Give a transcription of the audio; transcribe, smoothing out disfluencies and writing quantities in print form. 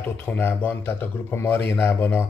Otthonában, tehát a Groupama Arénában a